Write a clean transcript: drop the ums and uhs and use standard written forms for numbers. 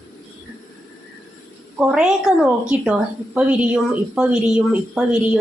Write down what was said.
കുറേയൊക്കെ നോക്കിട്ടോ, ഇപ്പം വിരിയും, ഇപ്പം വിരിയും, ഇപ്പം വിരിയും.